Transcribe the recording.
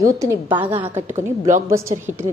Youth ని బాగా ఆకట్టుకుని block buster hit ని.